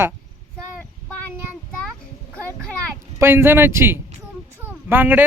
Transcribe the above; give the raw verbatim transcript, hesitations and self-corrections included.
स- पाण्याचा खळखळाट. पैंजणाची. छुम छुम. बांगड्या.